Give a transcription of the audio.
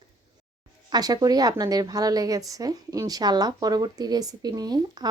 আশা করি আপনাদের ভালো লেগেছে। ইনশাআল্লাহ পরবর্তী রেসিপি নিয়ে।